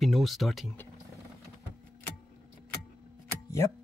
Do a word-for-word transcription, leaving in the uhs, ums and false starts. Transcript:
Be no starting. Yep.